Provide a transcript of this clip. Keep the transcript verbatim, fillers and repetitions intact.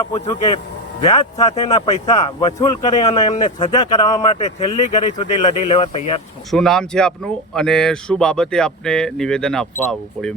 આપું છું કે વ્યાજ સાથેના પૈસા વસૂલ કરી અને એમને સજા કરાવવા માટે છેલ્લી ઘડી સુધી લડી લેવા તૈયાર છું. શું નામ છે આપનું અને શું બાબતે આપને નિવેદન આપવા આવવું પડ્યું?